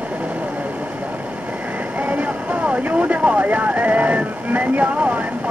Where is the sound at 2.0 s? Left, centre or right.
Right.